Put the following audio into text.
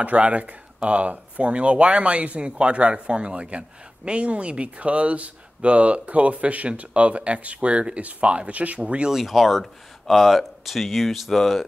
Quadratic formula. Why am I using the quadratic formula again? Mainly because the coefficient of x squared is 5. It's just really hard to use the